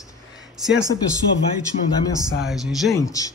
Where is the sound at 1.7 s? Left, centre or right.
Left.